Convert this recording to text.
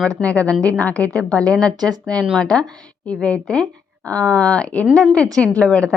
కనబడుతున్నాయి కదండి, నాకైతే భలే నచ్చేస్తున్నాయి అనమాట. ఇవైతే ఎన్నని తెచ్చి ఇంట్లో పెడతాను.